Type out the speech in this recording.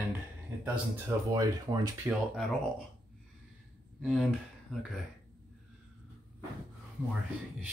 And it doesn't avoid orange peel at all. And okay, more issues.